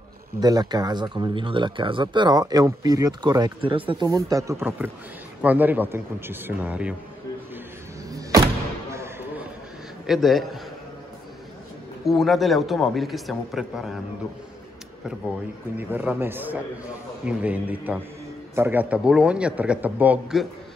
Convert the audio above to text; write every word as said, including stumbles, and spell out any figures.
Della casa, come il vino della casa, però è un period correct, era stato montato proprio quando è arrivato in concessionario. Ed è una delle automobili che stiamo preparando per voi, quindi verrà messa in vendita. Targata Bologna, targata B O G.